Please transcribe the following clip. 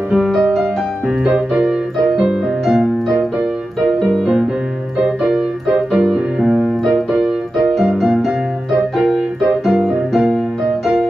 (no speech)